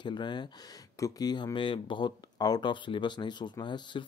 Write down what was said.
खेल रहे हैं, क्योंकि हमें बहुत out of syllabus नहीं सोचना है, सिर्फ।